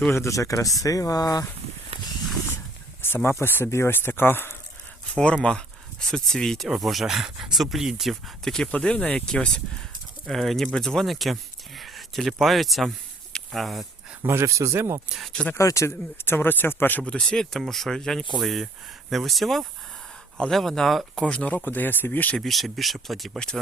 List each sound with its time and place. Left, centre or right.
0.1 s speech: left
3.2 s speech: left
5.1 s speech: centre
13.3 s a sound: centre
14.2 s speech: right
15.3 s speech: centre
15.5 s speech: left
17.0 s speech: centre; by 22.4 s left
22.4 s speech: centre